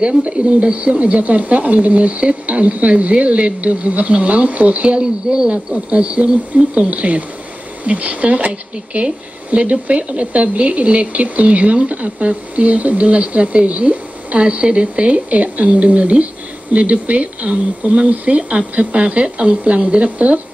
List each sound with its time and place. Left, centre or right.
0.0 s speech: right
5.9 s speech: right